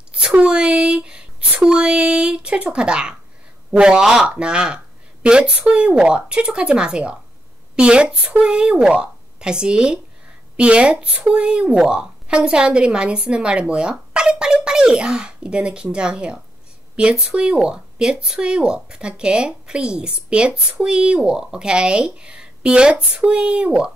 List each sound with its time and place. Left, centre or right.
0.1 s speech: centre